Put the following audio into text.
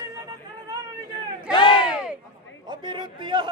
ಅಭಿವೃದ್ಧಿಯ.